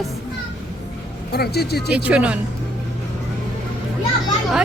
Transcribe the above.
Orang cici cici. 2,000원.